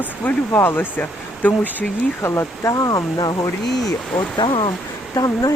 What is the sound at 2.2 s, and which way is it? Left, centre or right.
Speech, left.